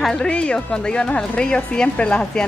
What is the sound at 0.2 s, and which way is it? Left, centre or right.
Speech, centre.